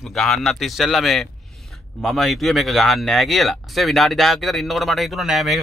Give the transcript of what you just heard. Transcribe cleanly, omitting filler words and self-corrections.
ගහන්නත් ඉස්සෙල්ලා මේ මම හිතුවේ මේක ගහන්නේ නෑ කියලා. ඊපස්සේ විනාඩි 10ක් විතර ඉන්නකොට මට හිතුණා නෑ මේක.